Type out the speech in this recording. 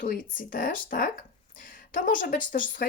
Intuicji też, tak? To może być też, słuchajcie,